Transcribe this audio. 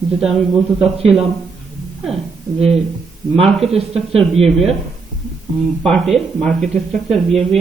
যেটা আমি বলতে চাচ্ছিলাম, হ্যাঁ, যে market structure behaviour পার্টে, মার্কেট স্ট্রাকচার।